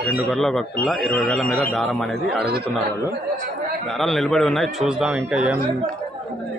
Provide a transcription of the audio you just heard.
రెండు గొర్రెలు ఒక పిల్ల 20,000 మీద బేరం అనేది అడుగుతున్నారు వాళ్ళు. బేరాలు నిలబడి ఉన్నాయి, చూద్దాం ఇంకా ఏం.